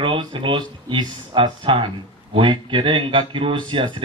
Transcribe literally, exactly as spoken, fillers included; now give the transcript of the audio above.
Rose lost his a son. Goikera engaki Rosi.